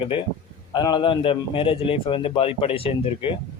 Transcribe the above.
அதனால தான் இந்த மேரேஜ் லைஃப் வந்து பாதிப்படை சேர்ந்துருக்கு.